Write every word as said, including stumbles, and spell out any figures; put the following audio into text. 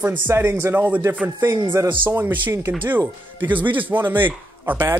Settings and all the different things that a sewing machine can do, because we just want to make our bad.